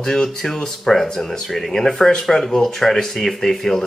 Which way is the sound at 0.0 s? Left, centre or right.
Centre.